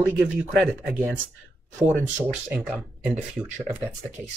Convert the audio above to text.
Give you credit against foreign source income in the future if that's the case.